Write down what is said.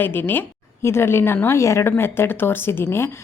ಇದ್ದೀನಿ. ಇದರಲ್ಲಿ ನಾನು ಎರಡು ಮೆಥಡ್ ತೋರಿಸಿದ್ದೀನಿ.